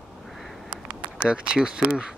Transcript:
Так чувствую.